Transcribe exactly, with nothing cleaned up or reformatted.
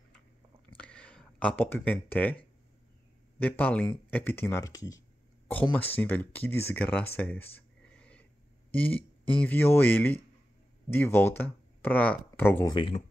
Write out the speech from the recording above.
Apopempente de Palim Epitinarqui. Como assim, velho? Que desgraça é essa? E enviou ele de volta para o governo.